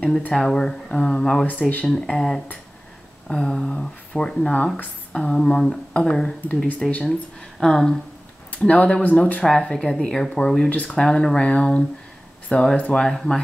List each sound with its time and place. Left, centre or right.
0.3 s speech: centre
1.4 s speech: left
1.9 s speech: centre
8.5 s speech: left
10.7 s speech: left
11.0 s speech: centre